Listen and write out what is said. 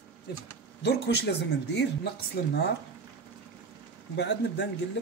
درك واش لازم ندير؟ نقص للنار ومن بعد نبدا نقلب.